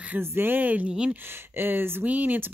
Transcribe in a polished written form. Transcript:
غزالين، زوينين.